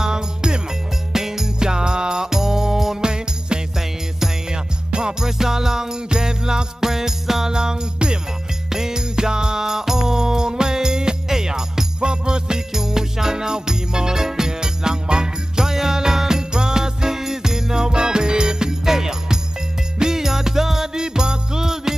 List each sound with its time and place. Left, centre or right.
0.0 s music: right
1.1 s music: centre
1.6 s music: right
3.0 s music: right
4.9 s music: right
7.5 s jingle bell: right
12.7 s music: centre
20.9 s jingle bell: right